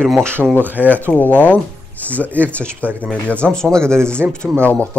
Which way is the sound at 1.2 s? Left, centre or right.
Left.